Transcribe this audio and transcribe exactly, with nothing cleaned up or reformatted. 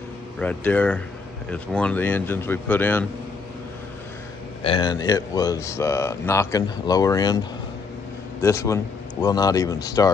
Right there is one of the engines we put in, and it was uh, knocking lower end. This one will not even start.